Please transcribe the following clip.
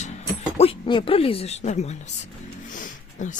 Ой, ні, пролізеш, нормально все. Ось.